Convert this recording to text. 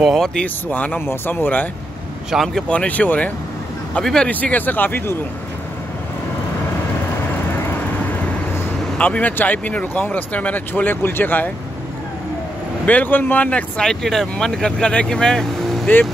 बहुत ही सुहाना मौसम हो रहा है, शाम के 5:45 हो रहे हैं। अभी मैं ऋषिकेश से काफ़ी दूर हूँ। अभी मैं चाय पीने रुका हूँ, रास्ते में मैंने छोले कुलचे खाए। बिल्कुल मन एक्साइटेड है, मन गदगद है कि मैं देव।